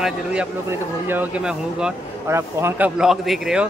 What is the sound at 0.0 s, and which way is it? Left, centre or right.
Speech, centre.